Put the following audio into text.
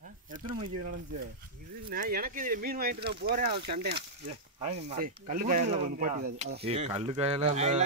எத்தனை மணிக்கு இது நடந்துச்சு? இது நான் எனக்கு இது மீன் வாங்கிட்டு நான் போறேன், அது சண்டையா. கல்லு காயெல்லாம் கொஞ்சம் நிப்பாட்டிடாது. ஏய், கல்லு காயெல்லாம்.